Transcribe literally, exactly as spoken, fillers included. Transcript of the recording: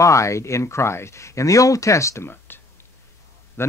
Abide in Christ. In the Old Testament, the